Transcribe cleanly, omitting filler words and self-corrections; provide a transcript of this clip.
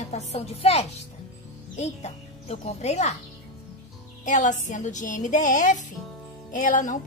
Ornamentação de festa? Então, eu comprei lá. Ela sendo de MDF, ela não